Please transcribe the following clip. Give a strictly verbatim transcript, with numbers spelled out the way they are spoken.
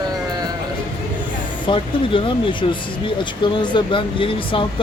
Farklı bir dönem yaşıyoruz. Siz bir açıklamanızda ben yeni bir sound'dan